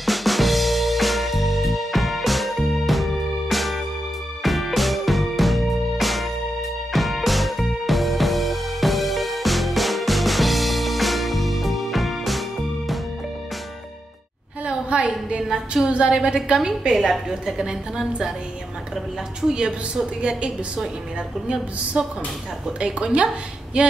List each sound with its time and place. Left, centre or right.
0.0 s music: centre
14.7 s a sound: right
15.4 s a woman's voice: centre
19.4 s a woman's voice: centre
22.0 s a woman's voice: right